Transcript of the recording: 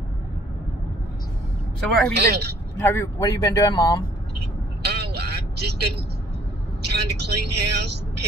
So where have you been? What have you been doing, Mom? Oh, I've just been trying to clean house.